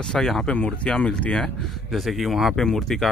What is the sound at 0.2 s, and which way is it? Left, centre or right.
Speech, centre.